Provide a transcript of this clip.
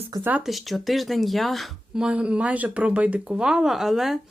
Сказати, що тиждень я майже пробайдикувала, але.